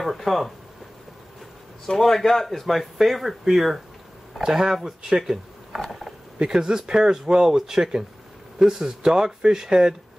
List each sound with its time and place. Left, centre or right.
0.0 s speech: centre
1.9 s speech: centre
5.3 s mechanisms: centre
6.4 s speech: centre